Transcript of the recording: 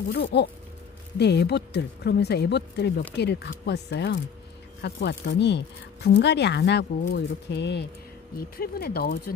내 애봇들 그러면서 애봇들 몇 개를 갖고 왔어요. 갖고 왔더니 분갈이 안 하고 이렇게 이 풀분에 넣어준.